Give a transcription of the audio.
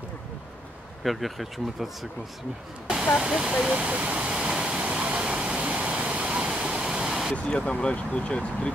Как я хочу мотоцикл себе. Если я там раньше, получается, 3.